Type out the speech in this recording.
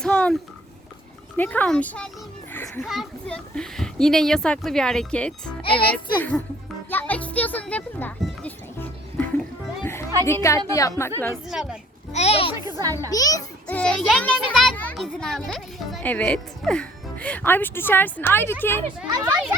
Son. Ne kalmış? Terliğimizi çıkarttım. Yine yasaklı bir hareket. Evet. Yapmak istiyorsanız yapın da düşmeyin. Dikkatli yapmak lazım. Evet. Biz yengemizden izin aldık. Evet. Aybüş düşersin. Aybüke.